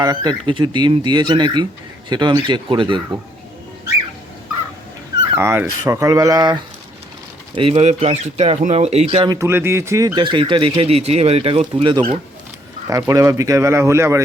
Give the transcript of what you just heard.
আর একটা কিছু ডিম দিয়েছে নাকি, সেটাও আমি চেক করে দেখব। আর সকালবেলা এইভাবে প্লাস্টিকটা এখনও এইটা আমি তুলে দিয়েছি, জাস্ট এইটা রেখে দিয়েছি, এবার এটাকেও তুলে দেবো। তারপরে আবার বিকেলবেলা হলে আবার।